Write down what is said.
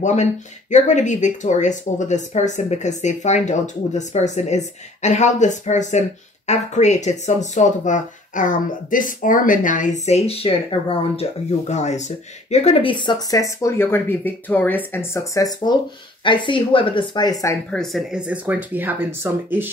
Woman, you're going to be victorious over this person because they find out who this person is and how this person have created some sort of a disharmonization around you guys. You're going to be successful. You're going to be victorious and successful. I see whoever this fire sign person is, is going to be having some issues.